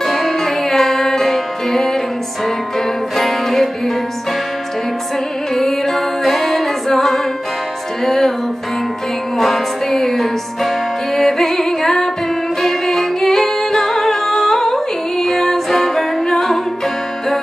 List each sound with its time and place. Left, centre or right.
0.0 s music: centre
3.2 s music: centre
5.5 s music: centre
9.4 s music: centre